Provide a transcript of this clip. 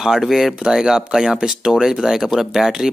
Hardware बताएगा आपका, यहाँ पे स्टोरेज बताएगा, पूरा बैटरी।